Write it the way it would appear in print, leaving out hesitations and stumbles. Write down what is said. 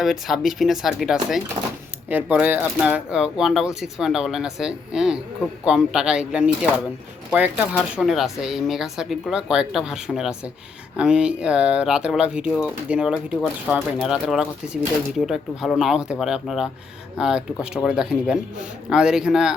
26 পিনের সার্কিট আছে। এরপরে আপনার 166.99 আছে। হ্যাঁ, খুব কম টাকা এগুলো নিতে পারবেন। কয়েকটা ভার্সনের আছে এই মেগা সার্কিটগুলো, কয়েকটা ভার্সনের আছে। আমি রাতের বেলা ভিডিও, দিনের বেলা ভিডিও করতে সময় পাই না, রাতের বেলা করতেছি ভিডিওটা একটু ভালো নাও হতে পারে, আপনারা একটু কষ্ট করে দেখে নেবেন। আমাদের এখানে।